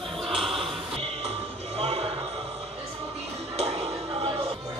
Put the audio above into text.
This will be the memory that reflects.